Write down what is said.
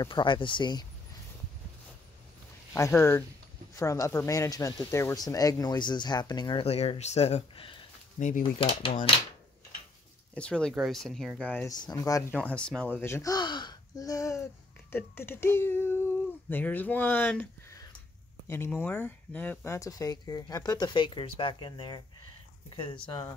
Privacy. I heard from upper management that there were some egg noises happening earlier, so maybe we got one. It's really gross in here, guys. I'm glad you don't have smellovision. Look! Da, da, da, do. There's one. Any more? Nope, that's a faker. I put the fakers back in there because